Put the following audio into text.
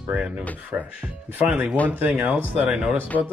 Brand new and fresh. And finally, one thing else that I noticed about